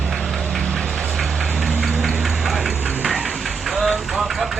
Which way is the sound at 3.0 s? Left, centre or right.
Centre.